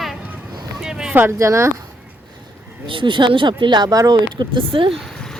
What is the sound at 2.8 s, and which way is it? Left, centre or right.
Speech, right.